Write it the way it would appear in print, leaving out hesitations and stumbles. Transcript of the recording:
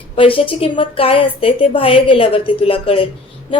पैशाची किंमत काय असते ते बाहेर गेल्यावरती तुला कळेल.